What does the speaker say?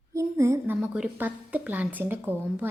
ഇന്ന് നമുക്കൊരു 10 പ്ലാന്റ്സിന്റെ കോംബോ.